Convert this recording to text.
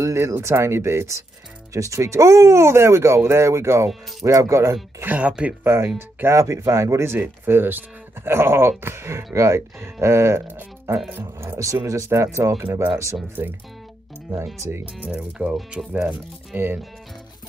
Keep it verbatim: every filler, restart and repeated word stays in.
Little tiny bit. Just tweaked. Oh, there we go. There we go. We have got a carpet find. Carpet find. What is it first? Oh, right. Uh, I, as soon as I start talking about something. nineteen. There we go. Chuck them in.